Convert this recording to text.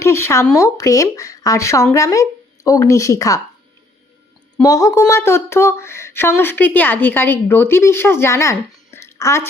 সাম্য, প্রেম আর সংগ্রামের অগ্নিশিখা। মহকুমা তথ্য সংস্কৃতি আধিকারিক ব্রতী বিশ্বাস জানান, আজ।